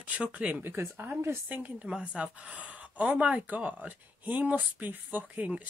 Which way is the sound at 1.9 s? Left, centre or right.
Centre.